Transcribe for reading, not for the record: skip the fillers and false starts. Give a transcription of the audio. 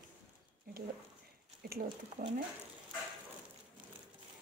ఇట్లా ఇట్లా ఒత్తుకొని.